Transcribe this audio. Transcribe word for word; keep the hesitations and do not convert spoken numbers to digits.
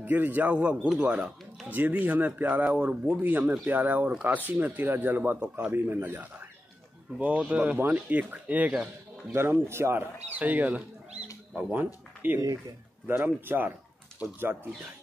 गिरजा हुआ गुरुद्वारा, ये भी हमें प्यारा है और वो भी हमें प्यारा है। और काशी में तेरा जलवा तो काबे में नजारा है। बहुत। भगवान एक एक है, धर्म चार। सही गल। भगवान एक, एक है, धर्म चार और जाति ढाई।